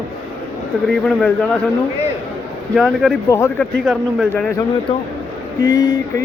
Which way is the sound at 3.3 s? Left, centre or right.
Centre.